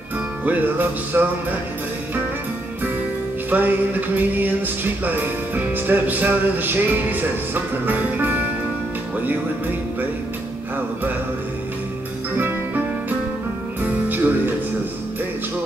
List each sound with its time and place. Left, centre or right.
0.5 s music: right
3.4 s music: right
12.4 s music: right
13.8 s music: right